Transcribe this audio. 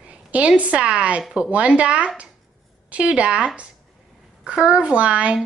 Inside, put 1 dot, 2 dots, curve line.